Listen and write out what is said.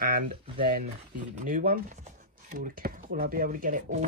And then the new one. Will I be able to get it all